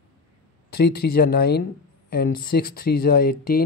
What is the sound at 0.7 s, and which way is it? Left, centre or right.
Speech, left.